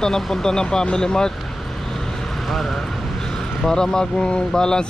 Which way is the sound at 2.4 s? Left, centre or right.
Centre.